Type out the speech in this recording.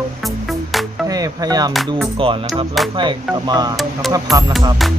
ให้พยายามดูก่อนนะครับ แล้วค่อยกลับมาแล้วค่อยพับนะครับ